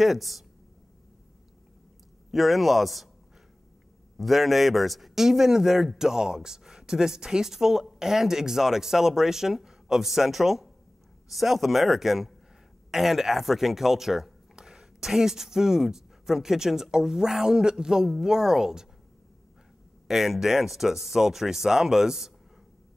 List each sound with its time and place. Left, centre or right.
0.0 s a man's voice: centre
2.3 s a man's voice: centre
4.2 s a man's voice: centre
20.1 s a man's voice: centre